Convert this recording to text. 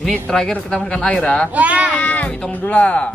Ini terakhir kita masukkan air ya. Ya. Yo, hitung dulu lah.